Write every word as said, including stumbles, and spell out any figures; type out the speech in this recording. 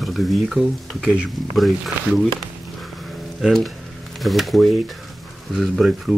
The vehicle to catch brake fluid and evacuate this brake fluid.